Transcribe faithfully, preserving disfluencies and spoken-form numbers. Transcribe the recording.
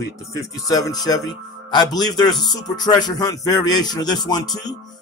The fifty-seven Chevy. I believe there's a Super Treasure Hunt variation of this one too.